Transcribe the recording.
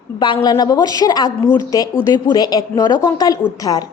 বাংলা নববর্ষের আগ মুহূর্তে উদয়পুরে এক নরকঙ্কাল উদ্ধার।